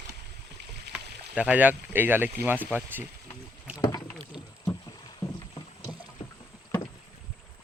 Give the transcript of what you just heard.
দেখা যাক এই জালে কি মাছ পাচ্ছি।